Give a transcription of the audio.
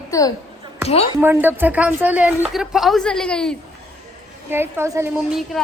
मंडपचं काम चालू आहे आणि इकडे पाऊस आले. काही काही पाऊस आले. मम्मी इकडे.